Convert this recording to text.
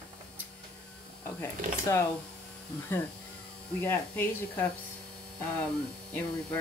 Okay, so we got Page of Cups in reverse.